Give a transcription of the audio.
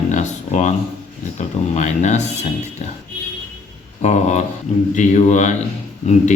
Minus 1 equal to minus sin theta or dy.